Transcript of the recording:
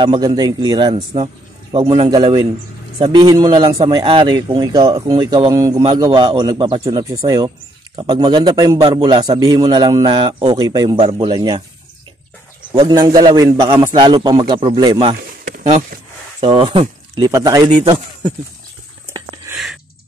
Maganda yung clearance, no? Huwag mo nang galawin. Sabihin mo na lang sa may-ari kung ikaw ang gumagawa o nagpapatune up siya sa'yo. Kapag maganda pa yung barbula, sabihin mo na lang na okay pa yung barbula niya. Huwag nang galawin, baka mas lalo pa magka-problema, no? So, lipat na kayo dito.